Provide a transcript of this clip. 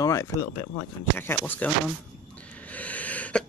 All right for a little bit while I go and check out what's going on.